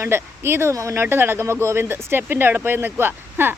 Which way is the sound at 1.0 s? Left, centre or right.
Right.